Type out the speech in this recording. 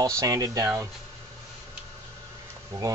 All sanded down. We're going